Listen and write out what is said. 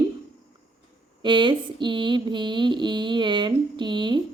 SEVENT।